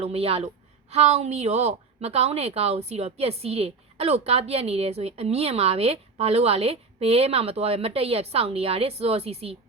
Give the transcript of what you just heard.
လို့မရလို့ဟောင်းပြီးတော့မကောင်းတဲ့ကားကိုစီးတော့ပျက်စီးတယ်။အဲ့လိုကားပျက်နေတယ်ဆိုရင်အမြင့်မှာပဲဘာလို့ရလဲဘဲမှမသွားပဲမတက်ရက်စောင့်နေရတယ်စောစောစီစီ။